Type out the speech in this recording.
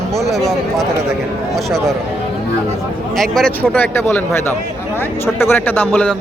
কম্বল এবং মাথাটা দেখেন অসাধারণ। একবারে ছোট একটা বলেন ভাই দাম, ছোট্ট করে একটা দাম বলে দেন।